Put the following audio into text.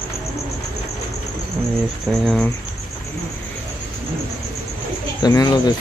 Ahí está ya. También los de